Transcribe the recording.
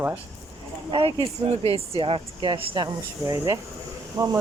Var. Herkes bunu besliyor artık, yaşlanmış böyle. Mama.